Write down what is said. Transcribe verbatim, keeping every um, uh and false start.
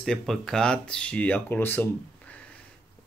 Este păcat și acolo să